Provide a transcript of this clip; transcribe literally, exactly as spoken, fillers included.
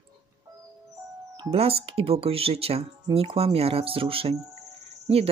Blask i błogość życia, nikła miara wzruszeń. Nie.